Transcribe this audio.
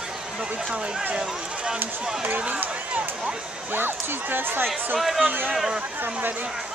But we call her Joey. Isn't she pretty? Yep, she's dressed like Sophia or somebody.